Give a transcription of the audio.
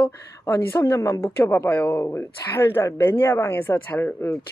한 2, 3년만 묵혀봐봐요. 잘잘 매니아방에서 잘.